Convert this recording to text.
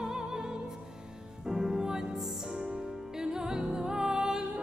Once in a lullaby.